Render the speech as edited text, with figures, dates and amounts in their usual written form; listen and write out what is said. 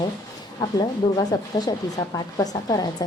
आपलं दुर्गा सप्तशतीचा पाठ कसा करायचा.